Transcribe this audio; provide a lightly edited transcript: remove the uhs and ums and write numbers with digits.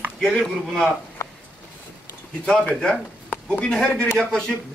Gelir grubuna hitap eden, bugün her biri yaklaşık